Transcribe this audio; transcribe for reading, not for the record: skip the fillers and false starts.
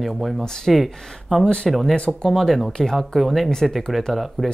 に思いますし、むしろね、そこまでの気迫をね、見せてくれたら嬉